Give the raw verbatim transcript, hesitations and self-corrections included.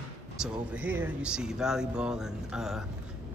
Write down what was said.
So over here, you see volleyball and uh,